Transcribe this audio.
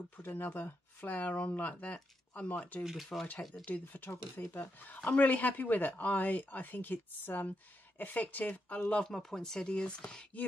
Put another flower on like that. I might do before I do the photography, but I'm really happy with it. I think it's effective. I love my poinsettias.